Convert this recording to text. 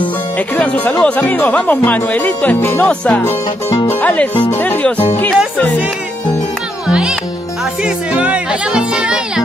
Escriban sus saludos, amigos. Vamos, Manuelito Espinosa, Alex Berrios Quispe. Eso sí. Vamos ahí. Así se baila. Baila, baila, baila.